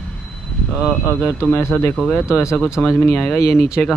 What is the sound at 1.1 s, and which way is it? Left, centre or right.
Speech, left.